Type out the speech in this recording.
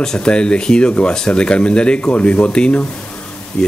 Ya está elegido que va a ser de Carmen de Areco, Luis Bottino, y